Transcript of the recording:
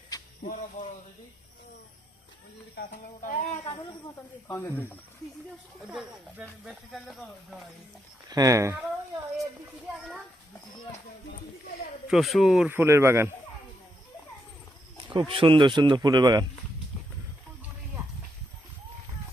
হ্যাঁ, প্রচুর ফুলের বাগান, খুব সুন্দর সুন্দর ফুলের বাগান।